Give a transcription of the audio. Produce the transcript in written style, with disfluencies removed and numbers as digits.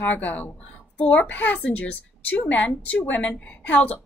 Cargo. 4 passengers, 2 men, 2 women, held.